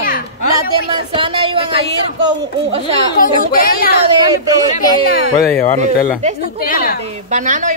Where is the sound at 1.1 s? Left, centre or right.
Centre.